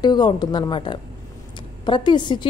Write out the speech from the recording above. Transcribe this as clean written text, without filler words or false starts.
ఉంటుందన్నమాట. ప్రతి.